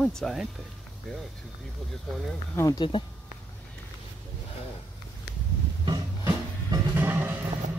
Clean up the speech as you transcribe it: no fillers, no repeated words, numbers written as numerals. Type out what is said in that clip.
Inside, but Yeah, two people just went in. Oh, did they?